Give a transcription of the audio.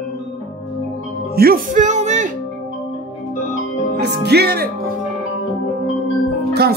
You feel me? Let's get it. Come.